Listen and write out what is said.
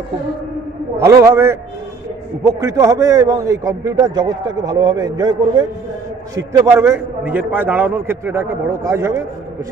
খুব ভালোভাবে উপকৃত হবে এবং এই কম্পিউটার জগৎটাকে ভালোভাবে এনজয় করবে, শিখতে পারবে, নিজের পায়ে দাঁড়ানোর ক্ষেত্রে এটা একটা বড় কাজ হবে। তো।